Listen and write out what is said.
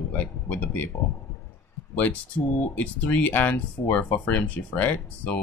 Like with the paper. But it's 3 and 4 for Frameshift, right? So